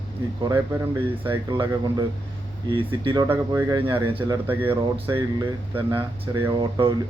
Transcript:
ഈ കുറേ പേരുണ്ട് ഈ സൈക്കിളിലൊക്കെ കൊണ്ട് ഈ സിറ്റിയിലോട്ടൊക്കെ പോയി കഴിഞ്ഞാൽ അറിയാം, ചിലയിടത്തൊക്കെ ഈ റോഡ് സൈഡിൽ തന്നെ ചെറിയ ഓട്ടോ.